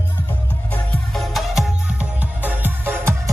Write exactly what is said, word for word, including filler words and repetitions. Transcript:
(no speech)